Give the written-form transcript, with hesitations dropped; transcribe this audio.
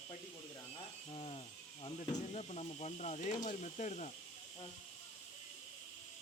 பட்டி கொடுக்குறாங்க. அந்த டிசைன் தான் இப்போ நம்ம பண்ணுறோம். அதே மாதிரி மெத்தேடு தான்.